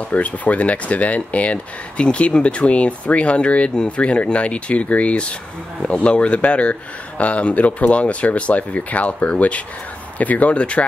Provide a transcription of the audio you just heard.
Calipers before the next event, and if you can keep them between 300 and 392 degrees, lower the better, it'll prolong the service life of your caliper, which if you're going to the track